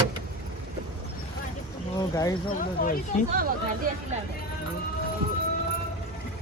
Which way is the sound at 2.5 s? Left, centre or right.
Left.